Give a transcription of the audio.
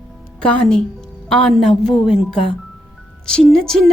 కానీ ఆ నవ్వు వెనుక చిన్న చిన్న.